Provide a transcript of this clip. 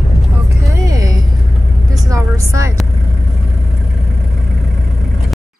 Okay, this is our site.